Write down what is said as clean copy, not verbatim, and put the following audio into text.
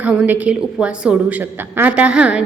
खाऊन देखील उपवास सोडवू शकता. आता हा.